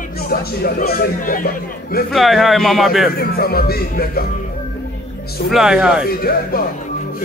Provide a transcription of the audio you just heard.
Fly high, Mama Bev. Fly high.